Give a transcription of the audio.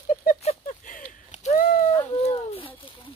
Ay, usted va a tener que con.